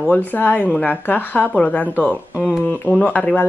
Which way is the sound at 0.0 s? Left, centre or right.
Left.